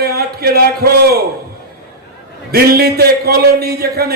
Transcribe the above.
আটকে রাখো। দিল্লিতে কলোনি যেখানে।